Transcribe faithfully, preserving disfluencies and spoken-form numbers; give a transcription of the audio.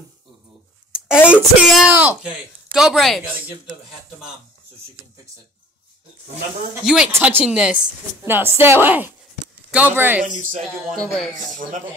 A T L! Okay. Go Braves! You gotta give the hat to Mom so she can fix it. Remember? You ain't touching this. No, stay away. Go Braves. Remember when you said you wanted Go Braves. Remember.